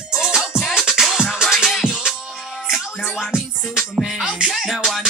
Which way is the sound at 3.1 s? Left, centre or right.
Centre.